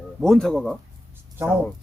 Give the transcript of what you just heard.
뭔 사과가? 장홍.